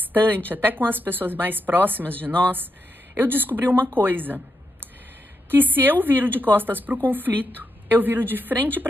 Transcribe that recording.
Distante, até com as pessoas mais próximas de nós, eu descobri uma coisa: que se eu viro de costas para o conflito, eu viro de frente para